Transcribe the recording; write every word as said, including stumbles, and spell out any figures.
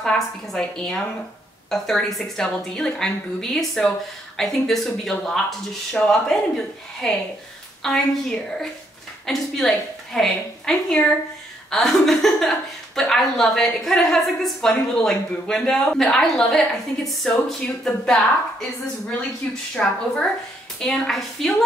Class because I am a thirty-six double D, like I'm booby, so I think this would be a lot to just show up in and be like, hey, I'm here. And just be like, hey, I'm here. Um, but I love it. It kind of has like this funny little like boob window, but I love it. I think it's so cute. The back is this really cute strap over, and I feel